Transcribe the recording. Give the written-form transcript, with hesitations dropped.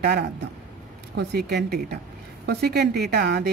రాద్దాం. Cosecant theta. Cosecant theta.